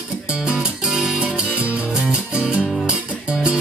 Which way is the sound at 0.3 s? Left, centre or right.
Centre.